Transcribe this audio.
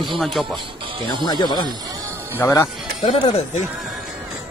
Es una chopa. Que no es una chopa, Carlos. Ya verás. Espera, espera, espera.